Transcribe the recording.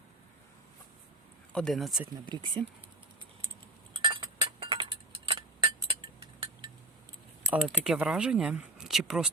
11 на бріксі. Але таке враження, чи просто.